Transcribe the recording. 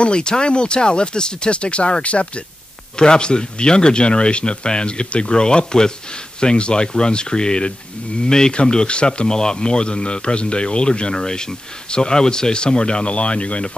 Only time will tell if the statistics are accepted. Perhaps the younger generation of fans, if they grow up with things like runs created, may come to accept them a lot more than the present-day older generation. So I would say somewhere down the line you're going to